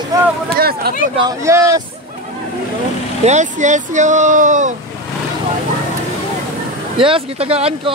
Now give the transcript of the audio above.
Yes, ako daw. Yes. Yes, yes, yo. Yes, gitagaan ko.